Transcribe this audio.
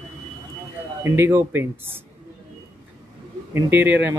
Indigo paints. Interior.